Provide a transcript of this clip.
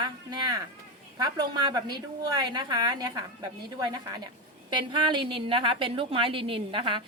เนี่ยพับลงมาแบบนี้ด้วยนะคะเนี่ยค่ะ แบบนี้ด้วยนะคะเนี่ยเป็นผ้าลินินนะคะ เป็นลูกไม้ลินินนะคะ